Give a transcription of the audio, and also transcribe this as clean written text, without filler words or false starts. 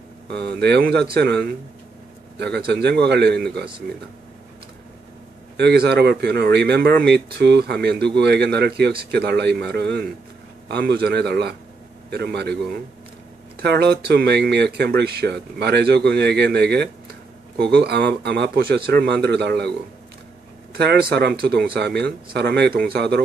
내용 자체는 약간 전쟁과 관련 있는 것 같습니다. 여기서 알아볼 표현은 remember me to 하면 누구에게 나를 기억시켜 달라, 이 말은 안부 전해달라 이런 말이고, tell her to make me a cambric shirt, 말해줘 그녀에게 내게 고급 아마포 셔츠를 만들어 달라고. Tell 사람 to 동사하면 사람에게 동사하도록.